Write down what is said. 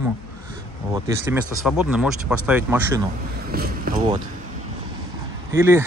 Вот, если место свободное, можете поставить машину. Вот. Или